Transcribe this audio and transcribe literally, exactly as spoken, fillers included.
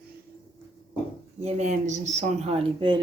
Yemeğimizin son hali böyle.